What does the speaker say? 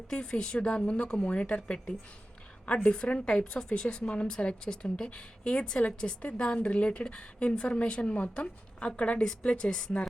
ప్రతి ఫిష్ దాని ముందు ఒక మానిటర్ పెట్టి ఆ different types of fishes మనం సెలెక్ట్ చేస్తుంటే ఏది సెలెక్ట్ చేస్తే దాని రిలేటెడ్ ఇన్ఫర్మేషన్ మొత్తం అక్కడ డిస్ప్లే చేస్తున్నారు.